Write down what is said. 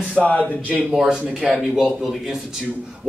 Inside the J. Morrison Academy Wealth Building Institute.